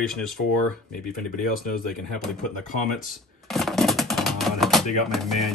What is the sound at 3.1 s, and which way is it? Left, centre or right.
Typewriter, centre.